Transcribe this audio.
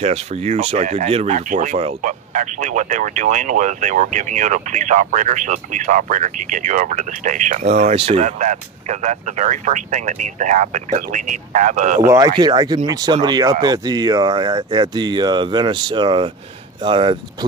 Test for you so I could get a report filed. Actually, what they were doing was they were giving you to a police operator so the police operator could get you over to the station. Oh, I see. Because that's the very first thing that needs to happen, because we need to have a... Well, I could meet somebody up at the Venice police.